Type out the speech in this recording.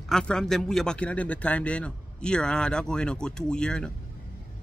And from dem way back inna dem deh time deh, yuh know. Year and odd ago, yuh know, go 2 year, yuh know.